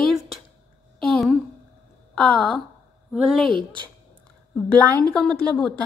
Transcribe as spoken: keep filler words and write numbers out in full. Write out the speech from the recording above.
Lived in a village. Blind का मतलब होता।